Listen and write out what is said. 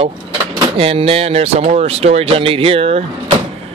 And then there's some more storage underneath here.